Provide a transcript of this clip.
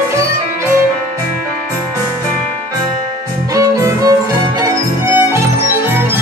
(no speech)